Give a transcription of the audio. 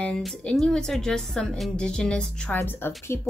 And Inuits are just some indigenous tribes of people.